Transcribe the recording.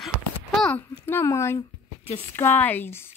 Huh, never mind. Disguise.